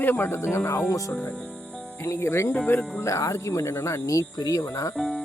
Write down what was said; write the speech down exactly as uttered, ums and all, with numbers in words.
மாட்டேதுங்கன்னு அவங்க சொல்கிறாங்க. இன்னைக்கு ரெண்டு பேருக்குள்ள ஆர்கியூமெண்ட் என்னன்னா, நீ பெரியவனா?